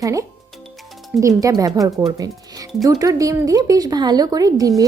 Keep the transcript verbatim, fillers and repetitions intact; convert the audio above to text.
এখানে ডিমটা ব্যবহার করবেন। দুটো ডিম দিয়ে বেশ ভালো করে ডিমের।